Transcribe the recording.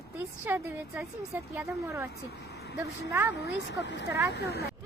В 1975 році. Довжина близько 1,5 кілометра.